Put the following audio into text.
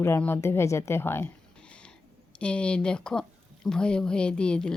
গুঁড়ার মধ্যে ভেজাতে হয়। এই দেখো, ভয়ে ভয়ে দিয়ে দিলাম।